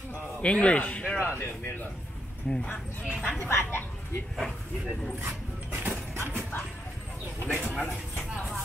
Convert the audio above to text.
English. 30 บาทจ้ะ 30 บาท.